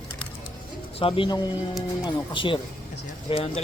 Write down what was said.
Sabi nung ano, cashier, 300.